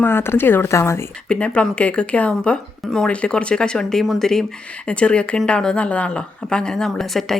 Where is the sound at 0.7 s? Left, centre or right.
Left.